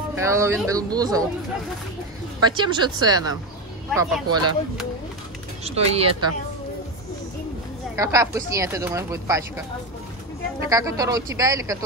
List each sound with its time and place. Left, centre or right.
0.1 s speech: centre
2.4 s speech: centre
5.6 s speech: centre
7.9 s speech: centre
10.7 s speech: centre